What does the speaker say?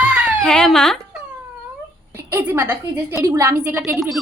হ্যাঁ মা। এই যে মা দেখো, এই যে টেডিগুলো, আমি যেগুলো টেডি ফেডি।